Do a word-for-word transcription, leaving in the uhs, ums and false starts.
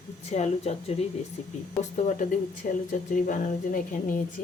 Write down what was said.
উচ্ছে আলু চচ্চড়ি রেসিপি। পোস্ত বাটা দিয়ে উচ্ছে আলু চচ্চড়ি বানানোর জন্য এখানে নিয়েছি।